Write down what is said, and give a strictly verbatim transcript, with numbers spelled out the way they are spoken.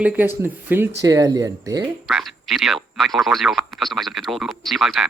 Application fill చేయాలి అంటే Draft. G T L nine four four zero. Customize and control Google. C five tab.